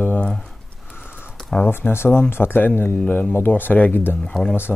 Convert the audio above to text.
عرفني مثلا، فهتلاقي ان الموضوع سريع جدا، حوالي مثلا.